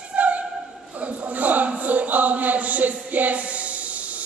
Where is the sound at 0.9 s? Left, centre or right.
Right.